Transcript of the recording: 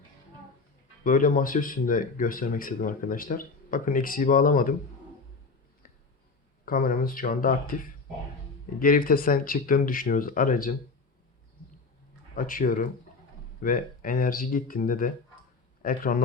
Böyle masa üstünde göstermek istedim arkadaşlar. Bakın, eksiği bağlamadım. Kameramız şu anda aktif. Geri vitesten çıktığını düşünüyoruz aracın. Açıyorum ve enerji gittiğinde de ekran.